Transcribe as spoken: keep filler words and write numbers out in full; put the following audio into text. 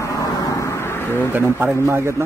So ganun pa rin mga gyud, no.